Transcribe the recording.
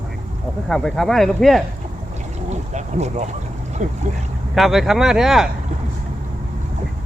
เอาคือข้ามไปข้ามมาเลยลูกพี่ ข้ามไปข้ามมาเถอะ